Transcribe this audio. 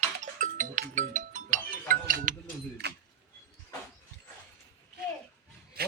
কে?